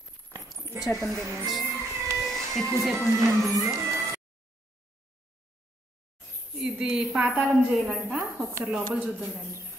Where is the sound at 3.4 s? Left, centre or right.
Centre.